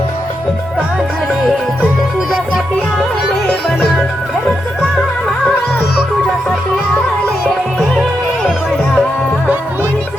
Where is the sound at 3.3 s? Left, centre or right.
Centre.